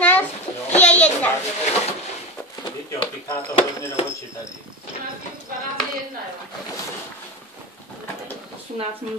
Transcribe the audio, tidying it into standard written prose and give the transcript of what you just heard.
Je 1. Víte jo, pichá to hrozně do oči tady. 12 je 1, jo. 18 minus.